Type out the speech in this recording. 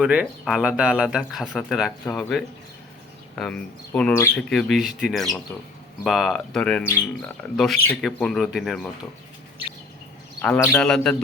করে আলাদা আলাদা খাঁচাতে রাখতে হবে 15 থেকে 20 দিনের মতো, বা ধরেন 10 থেকে 15 দিনের মতো। আলাদা আলাদা।